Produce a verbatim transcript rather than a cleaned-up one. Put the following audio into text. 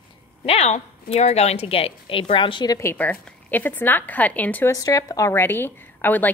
Now you are going to get a brown sheet of paper. If it's not cut into a strip already, I would like